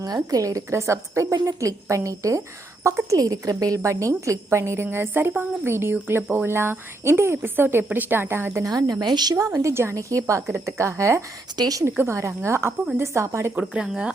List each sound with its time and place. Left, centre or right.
0.0 s a woman's voice: right
8.6 s speech: right
9.5 s a woman's voice: right
11.5 s speech: right
11.9 s a woman's voice: right
13.8 s speech: centre